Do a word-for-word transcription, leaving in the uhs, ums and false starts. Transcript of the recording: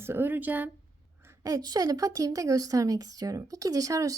Öreceğim. Evet, şöyle patiğimi de göstermek istiyorum. İki diş haroşa.